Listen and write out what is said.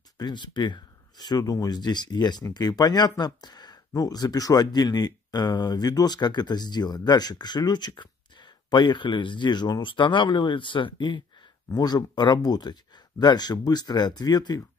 В принципе, все, думаю, здесь ясненько и понятно. Ну, запишу отдельный видос, как это сделать. Дальше кошелечек. Поехали. Здесь же он устанавливается, и можем работать. Дальше быстрые ответы.